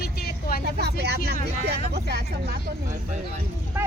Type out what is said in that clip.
เจก่อนจะไปซื้อครีมอาบน้ำ เทื่อกับบ่สะอาดสำหรับตัวนี้